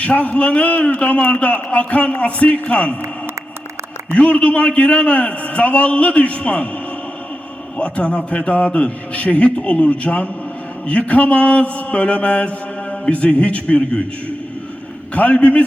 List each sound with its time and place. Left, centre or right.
0.0 s mantra: left
4.1 s mantra: left
7.8 s mantra: left
15.1 s mantra: left